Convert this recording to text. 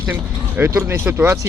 W tym trudnej sytuacji.